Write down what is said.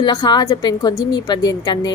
และเขาอาจจะเป็นคนที่มีประเด็นกันใน